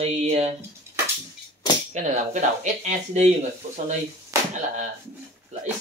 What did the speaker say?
Cái này là một cái đầu SACD rồi của Sony, là.